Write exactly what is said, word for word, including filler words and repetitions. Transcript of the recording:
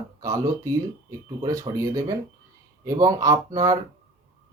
কালো তিল একটু করে ছড়িয়ে দেবেন এবং আপনার।